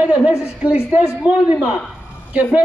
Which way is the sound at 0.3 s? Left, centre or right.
Right.